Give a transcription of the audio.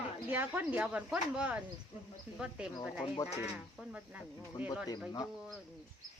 เดียวคนเดียวบัดคนบ่เต็มปานใด คนบ่เต็ม นะคนบ่นั่น คนบ่เต็มเนาะ ไปอยู่